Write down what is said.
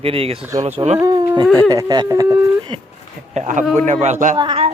দেরি হয়ে গেছে, চলো চলো। আব্বু না বালা।